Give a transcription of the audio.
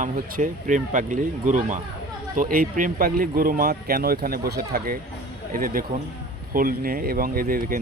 নাম হচ্ছে প্রেম পাগলি গুরুমা। তো এই প্রেম পাগলি গুরুমা কেন এখানে বসে থাকে? এই যে দেখুন ফুল নিয়ে এবং এই যে।